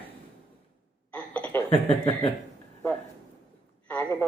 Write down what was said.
หาจะ